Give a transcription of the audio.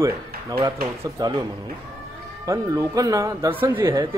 आहे, नवरात्र उत्सव चालू आहे म्हणून, पण लोकांना दर्शन जे आहे ते.